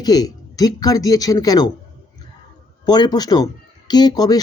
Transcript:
কে ধিক্কার দিয়েছেন কেন? পরের প্রশ্ন, কে কবে